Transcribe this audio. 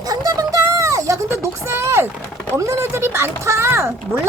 반가 반가. 야, 근데 녹색 없는 애들이 많다. 몰라.